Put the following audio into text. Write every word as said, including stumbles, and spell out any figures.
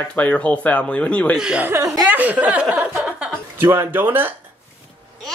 By your whole family when you wake up. Yeah. Do you want a donut?